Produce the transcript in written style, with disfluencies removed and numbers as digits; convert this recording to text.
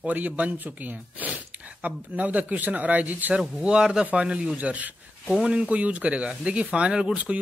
और ये बन चुकी हैं। अब now the question arises, sir, who are the final users? कौन इनको यूज करेगा? देखिए, फाइनल गुड्स को।